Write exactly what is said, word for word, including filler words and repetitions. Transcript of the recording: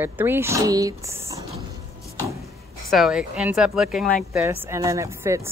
Three sheets. So it ends up looking like this, and then it fits.